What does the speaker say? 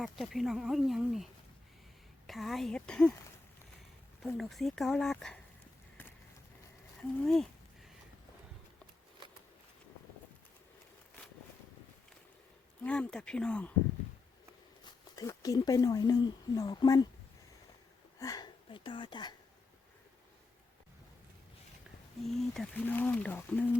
จ้ะพี่น้องเอาอีหยังนี่ ขาเห็ด เพิ่งดอกสีเกาลัก เฮ้ย งามจ้ะพี่น้อง ถือกินไปหน่อยหนึ่งดอกมัน ไปต่อจ้ะ นี่จ้ะพี่น้องดอกหนึ่ง